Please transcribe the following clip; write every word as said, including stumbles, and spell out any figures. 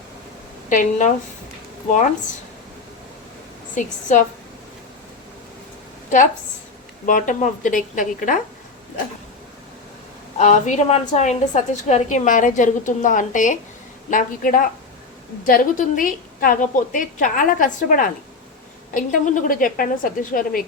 Ten of Wands, Six of Cups, bottom of the deck. నాకు ఇక్కడ ఆ, వీరమానస and Satish గారికి మ్యారేజ్ జరుగుతుందా అంటే నాకు ఇక్కడ జరుగుతుంది. కాకపోతే చాలా కష్టపడాలి. ఇంతకుముందు కూడా చెప్పాను సతీష్ గారు మీకు.